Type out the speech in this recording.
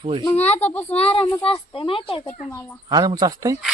मग आतापासून आरामच असतंय, माहित आहे का तुम्हाला? आरामच असतंय.